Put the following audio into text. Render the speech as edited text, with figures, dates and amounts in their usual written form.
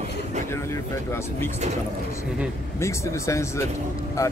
We generally refer to as mixed economies. Mixed in the sense that